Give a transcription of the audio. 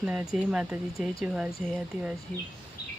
જય માતાજી, જય જોહાર, જય આદિવાસી.